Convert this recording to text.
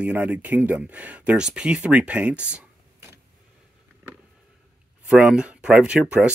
The United Kingdom. There's P3 paints from Privateer Press.